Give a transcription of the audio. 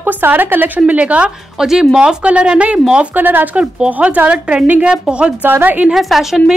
आपको सारा कलेक्शन मिलेगा। और जो मॉव कलर है ना, ये मॉव कलर आजकल बहुत ज्यादा ट्रेंडिंग है, बहुत ज्यादा इन है फैशन में।